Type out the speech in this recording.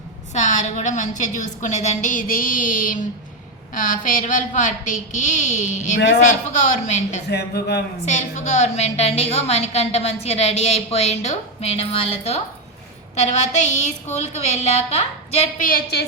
Sir కూడా మంచిగా చూసుకునేదండి. ఇది ఫేర్వెల్ పార్టీకి సెల్ఫ్ గవర్నమెంట్ అండి. ఇగో మణికంఠ మంచిగా రెడీ అయిపోయిండు మేడం వాళ్ళతో. తర్వాత ఈ స్కూల్కి వెళ్ళాక జెడ్పిహెచ్ఎస్.